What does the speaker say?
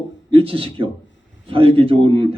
일치시켜 살기 좋은.